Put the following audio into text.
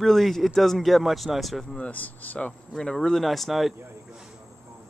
Really, it doesn't get much nicer than this. So we're gonna have a really nice night.